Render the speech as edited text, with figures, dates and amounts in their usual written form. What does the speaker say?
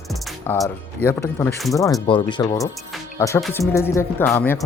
আর এয়ারপোর্টটা কিন্তু অনেক সুন্দর, অনেক বড়, বিশাল বড়। আর সব কিছু মিলে জিলে কিন্তু আমি এখন।